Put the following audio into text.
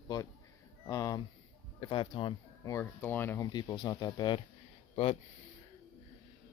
But if I have time, or the line at Home Depot is not that bad. But.